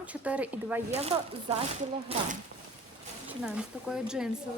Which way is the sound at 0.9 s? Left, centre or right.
Centre.